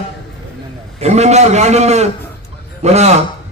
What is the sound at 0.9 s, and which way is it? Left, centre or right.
A man's voice, right.